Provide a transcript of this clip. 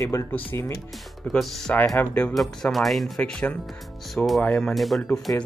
Able to see me because I have developed some eye infection, so I am unable to face.